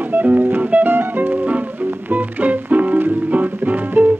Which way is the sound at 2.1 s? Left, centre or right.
Right.